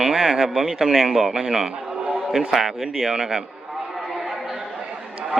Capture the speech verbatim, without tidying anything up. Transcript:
มาครับว่ามีตำแหน่งบอกนะพี่น้องเป็นฝาพื้นเดียวนะครับ